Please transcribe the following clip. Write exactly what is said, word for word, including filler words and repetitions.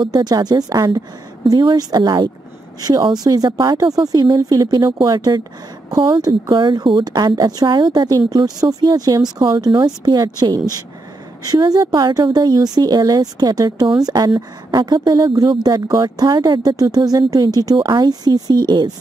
The judges and viewers alike. She also is a part of a female Filipino quartet called Girlhood and a trio that includes Sophia James called No Spare Change. She was a part of the U C L A Scattertones, an a cappella group that got third at the two thousand twenty-two I C C S.